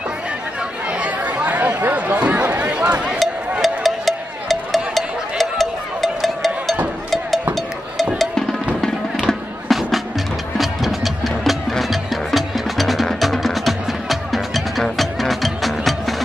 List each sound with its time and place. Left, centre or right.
1.4 s chatter: right
2.1 s a sound: right
3.6 s music: centre
8.8 s music: centre
9.7 s music: centre